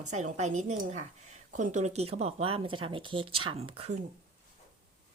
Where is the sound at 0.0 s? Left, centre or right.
Right.